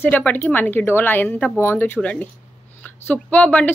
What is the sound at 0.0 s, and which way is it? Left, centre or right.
Speech, left.